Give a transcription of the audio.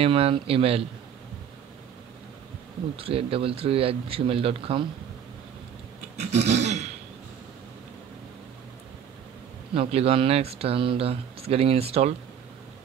Name and email 23833@gmail.com. Now click on next and it's getting installed.